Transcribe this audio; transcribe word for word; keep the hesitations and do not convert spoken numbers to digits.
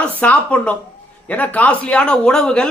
சாப்பிடணும். ஏன்னா காஸ்ட்லியான உணவுகள்.